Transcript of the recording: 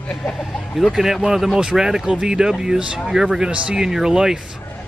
You're looking at one of the most radical VWs you're ever going to see in your life.